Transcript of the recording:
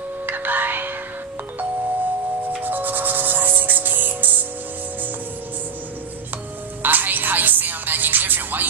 Goodbye. Classics Beats. I hate how you say I'm acting different. Why you